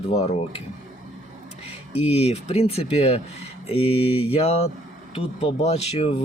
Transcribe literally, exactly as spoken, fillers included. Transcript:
Два роки. І, в принципі, і я тут побачив.